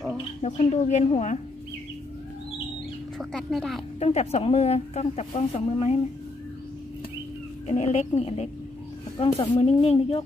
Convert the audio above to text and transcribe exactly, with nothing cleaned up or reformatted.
เดี๋ยวคนดูเวียนหัว โฟกัสไม่ได้ ต้องจับสองมือกล้องจับกล้องสองมือมาให้ไหมอันนี้เล็กนี่อันเล็กจับกล้องสองมือนิ่งๆแล้วยก